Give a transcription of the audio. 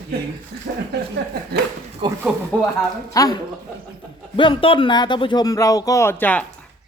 กดโกโกวาไม่ อ่ะ เบื้องต้นนะท่านผู้ชมเราก็จะ